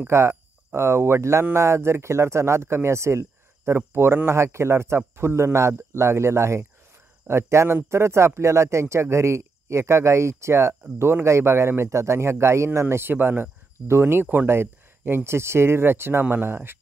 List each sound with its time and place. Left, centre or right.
0.0 s speech: right
14.2 s speech: right